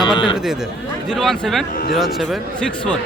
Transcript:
নাম্বারটা একটু দিয়ে দেন। 017 017 64।